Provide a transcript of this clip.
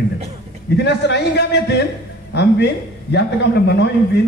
Itin asan aingametin ambin yata gamle manoimbin.